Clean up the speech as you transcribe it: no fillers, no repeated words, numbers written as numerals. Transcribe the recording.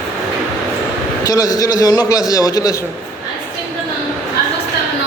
চলে এসো, চলে এসো, অন্য ক্লাসে যাবো, চলে এসো। আইসক্রিমটা না, আর বসতে হবে না।